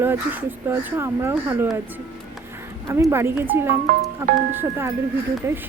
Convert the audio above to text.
আছো, সুস্থ আছো, আমরাও ভালো আছি। আমি বাড়ি গেছিলাম, আপনাদের সাথে আগের ভিডিওটাই।